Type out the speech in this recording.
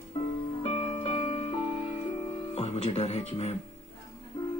और मुझे डर है कि मैं।